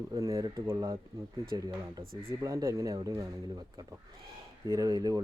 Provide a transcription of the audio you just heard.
നേരിട്ട് കൊള്ളാത്ത ചെടികളാണ് കേട്ടോ. CC plant എങ്ങനെ എവിടെയും വേണമെങ്കിലും വെക്കാം കേട്ടോ. തീരെ വെയിൽ.